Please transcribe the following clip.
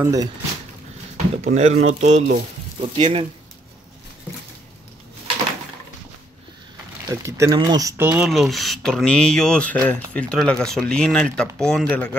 De poner, no todos lo tienen. Aquí tenemos todos los tornillos, el filtro de la gasolina, el tapón de la